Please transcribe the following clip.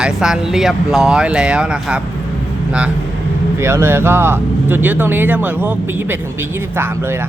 ายสั้นเรียบร้อยแล้วนะครับ นะ เฟี้ยวเลยก็จุดยึดตรงนี้จะเหมือนพวกปี 21 ถึงปี 23 เลยนะ